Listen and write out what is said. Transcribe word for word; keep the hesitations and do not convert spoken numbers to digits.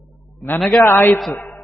ನನಗ ಆಯಿತು.